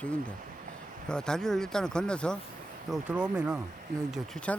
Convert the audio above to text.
쪽인데, 저 다리를 일단은 건너서 여기 들어오면은 여기 이제 주차.